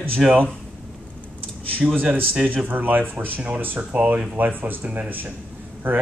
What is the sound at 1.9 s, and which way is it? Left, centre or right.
Speech, right.